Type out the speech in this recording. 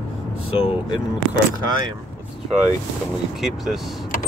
So in Mekor Chaim, let's try, can we keep this?